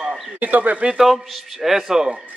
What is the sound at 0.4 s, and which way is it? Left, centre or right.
Speech, right.